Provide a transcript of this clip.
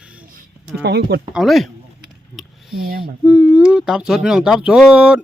เอาให้กด เอาเลย นี่ยังแบบ ตับสดพี่น้อง ตับสด